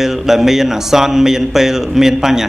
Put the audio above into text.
ដែលមានអាសន្នមានពេលមានបញ្